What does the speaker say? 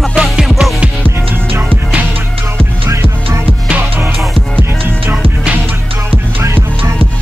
Fucking broke.